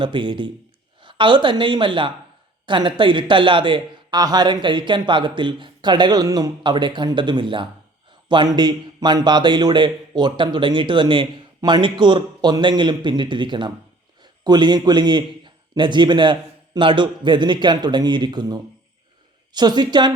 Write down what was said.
പേടി. അത് തന്നെയുമല്ല, കനത്ത ഇരുട്ടല്ലാതെ ആഹാരം കഴിക്കാൻ പാകത്തിൽ കടകളൊന്നും അവിടെ കണ്ടതുമില്ല. വണ്ടി മൺപാതയിലൂടെ ഓട്ടം തുടങ്ങിയിട്ട് തന്നെ മണിക്കൂർ ഒന്നെങ്കിലും പിന്നിട്ടിരിക്കണം. കുലുങ്ങി കുലുങ്ങി നജീബിന് നടു വേദനിക്കാൻ തുടങ്ങിയിരിക്കുന്നു. ശ്വസിക്കാൻ.